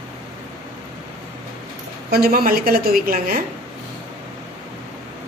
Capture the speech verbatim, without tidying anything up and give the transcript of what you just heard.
கொஞ்சமாக மல்லித்தழை தூவிக்கலாங்க.